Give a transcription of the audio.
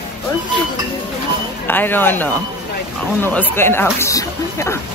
I don't know. I don't know what's going on.